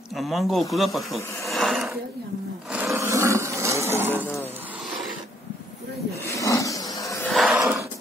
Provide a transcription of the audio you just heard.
А монгол куда пошел? Gel yanına. Buraya gel.